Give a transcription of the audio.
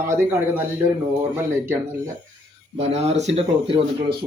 ആദ്യം കാണിക്കുന്ന നല്ലൊരു നോർമൽ നൈറ്റിയാണ്. നല്ല ബനാറസിന്റെ ക്ലോത്തിൽ വന്നിട്ടുള്ള.